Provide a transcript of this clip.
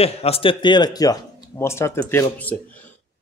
As teteiras aqui, ó. Vou mostrar a teteira pra você.